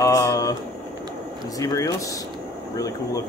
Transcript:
Zebra eels, really cool looking.